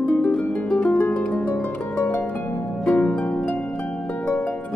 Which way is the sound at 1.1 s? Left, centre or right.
Centre.